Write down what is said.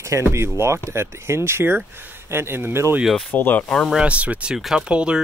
Can be locked at the hinge here, and in the middle you have fold-out armrests with two cup holders.